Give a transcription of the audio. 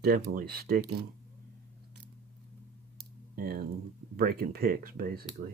Definitely sticking and breaking picks, basically.